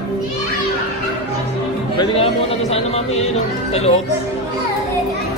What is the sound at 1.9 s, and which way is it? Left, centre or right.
A man's voice, centre.